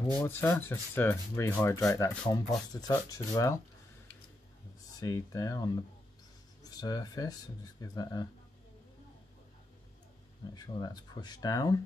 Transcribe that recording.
Water, just to rehydrate that compost a touch as well. Seed there on the surface, so just give that a, make sure that's pushed down.